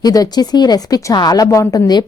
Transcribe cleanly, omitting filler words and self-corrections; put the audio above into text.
ఇది వచ్చేసి ఈ రెసిపీ చాలా బాగుంటుంది.